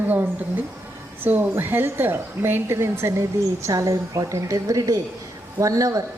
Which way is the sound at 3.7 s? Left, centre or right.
Right.